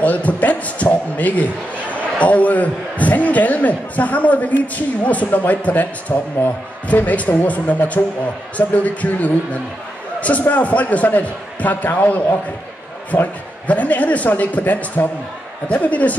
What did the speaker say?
Røget på Dansktoppen, ikke? Og fanden galme, så hamrede vi lige 10 uger som nummer 1 på Dansktoppen, og 5 ekstra uger som nummer 2, og så blev vi kylet ud, men så spørger folk jo sådan et par garvede rock folk, hvordan er det så at ligge på Dansktoppen? Og der vil vi da sige,